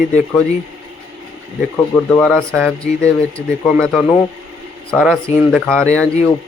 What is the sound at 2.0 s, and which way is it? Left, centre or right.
A man's voice, centre.